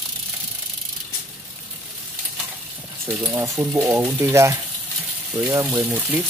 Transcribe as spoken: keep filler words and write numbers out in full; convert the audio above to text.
Sử dụng full bộ Ultiga với mười một lít.